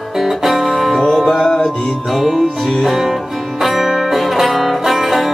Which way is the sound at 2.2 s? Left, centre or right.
Centre.